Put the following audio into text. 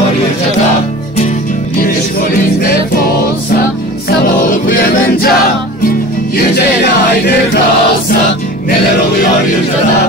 Yırca'da? Bir Collins defolsa, sabah olup uyanınca Yırca ile haydi kalsa, neler oluyor Yırca'da?